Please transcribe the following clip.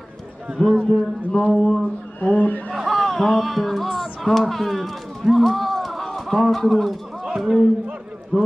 10, 9, 8, 7, 6, 5, 4, 3, 2.